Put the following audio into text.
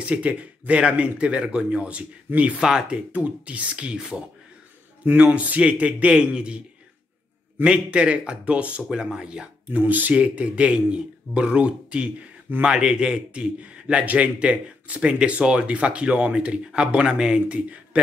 Siete veramente vergognosi, mi fate tutti schifo. Non siete degni di mettere addosso quella maglia. Non siete degni, brutti, maledetti. La gente spende soldi, fa chilometri, abbonamenti.